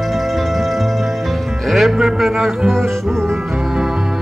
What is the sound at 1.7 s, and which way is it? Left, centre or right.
Music, centre.